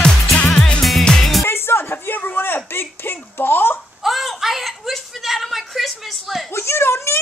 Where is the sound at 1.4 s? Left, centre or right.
Left.